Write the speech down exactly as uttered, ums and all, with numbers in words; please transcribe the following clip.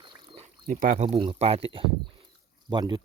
นี่ปลาพะบุงกับปลาติ บ่อนอยู่